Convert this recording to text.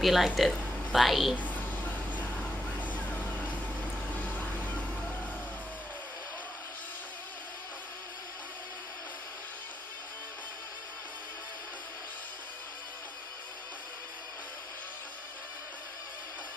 You liked it. Bye!